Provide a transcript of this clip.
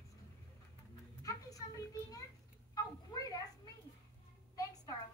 How can somebody be nasty? Oh, great, ask me. Thanks, darling.